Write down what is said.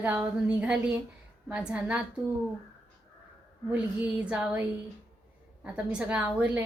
गावातून निघाली. माझा नातू, मुलगी, जावई. आता मी सगळं आवरलं.